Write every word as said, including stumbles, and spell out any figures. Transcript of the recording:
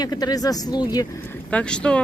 Некоторые заслуги. Так что.